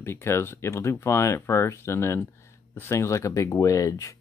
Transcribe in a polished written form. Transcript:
Because it'll do fine at first, and then this thing's like a big wedge.